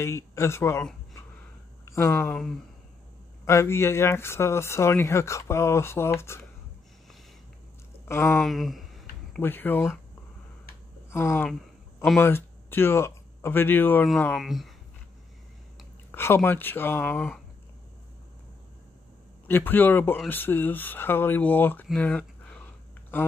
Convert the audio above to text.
As well. I have EA Access, so I only have a couple hours left. Right here. I'm gonna do a video on how much your pre-order bonuses, how they work and that.